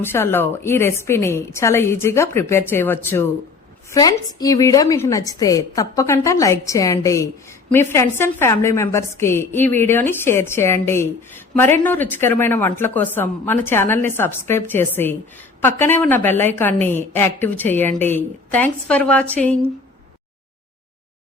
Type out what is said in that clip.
నిమిషాల్లో ఈ రెసిపీని చాలా ఈజీగా ప్రిపేర్ చేయవచ్చు. ఫ్రెండ్స్, ఈ వీడియో మీకు నచ్చితే తప్పకుండా లైక్ చేయండి. మీ friends and family మెంబర్స్కి ఈ వీడియోని షేర్ చేయండి. మరెన్నో రుచికరమైన వంటల కోసం మన ఛానల్ని సబ్స్క్రైబ్ చేసి పక్కనే ఉన్న బెల్ ఐకాన్ని యాక్టివ్ చేయండి. Thanks for watching.